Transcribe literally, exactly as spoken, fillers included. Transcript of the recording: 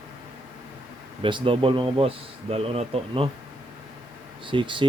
Best double mga boss. Dalo na to, no? six.